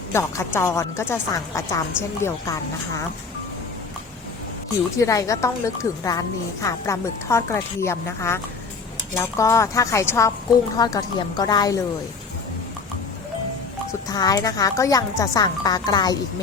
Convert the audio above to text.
ดอกขจรก็จะสั่งประจำเช่นเดียวกันนะคะ หิวทีไรก็ต้องนึกถึงร้านนี้ค่ะปลาหมึกทอดกระเทียมนะคะ แล้วก็ถ้าใครชอบกุ้งทอดกระเทียมก็ได้เลย สุดท้ายนะคะก็ยังจะสั่งปลากรายอีกเม